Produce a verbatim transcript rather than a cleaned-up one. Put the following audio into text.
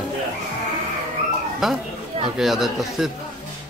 Huh? Okei, jätetään sitten.